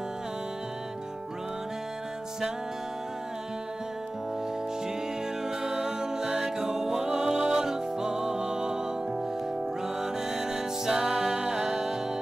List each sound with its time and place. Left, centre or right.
5.6 s music: centre
10.3 s music: centre